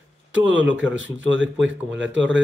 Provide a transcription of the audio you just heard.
Todo lo que resultó después como la Torre